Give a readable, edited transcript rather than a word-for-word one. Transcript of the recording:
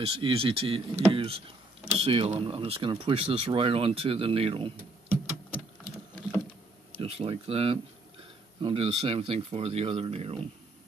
It's easy to use seal. I'm just going to push this right onto the needle, just like that. I'll do the same thing for the other needle.